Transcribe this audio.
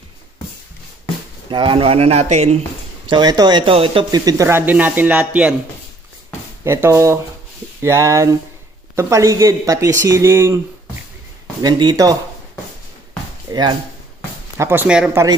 Na ano-ano natin. So ito, pipinturahan din natin lahat yan. Ito, yan. Itong paligid, pati ceiling. Hanggang dito. Ayan. Tapos meron pa rin.